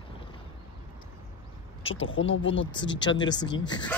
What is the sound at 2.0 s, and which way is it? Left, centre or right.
Speech, left.